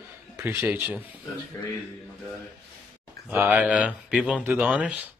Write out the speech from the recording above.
Appreciate you. That's crazy, my guy. All right, Bevo, do the honors.